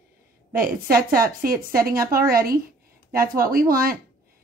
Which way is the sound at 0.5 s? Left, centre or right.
Right.